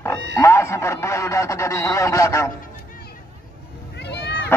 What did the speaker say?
Masih berdua udah terjadi di ruang belakang.